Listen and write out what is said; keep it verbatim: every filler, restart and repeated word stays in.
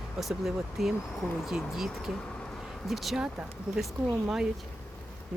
Особливо тим, у кого є дітки. Дівчата обов'язково мають.